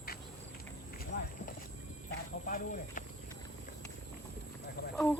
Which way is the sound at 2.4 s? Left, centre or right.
Left.